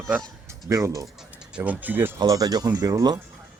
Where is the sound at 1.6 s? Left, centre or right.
Right.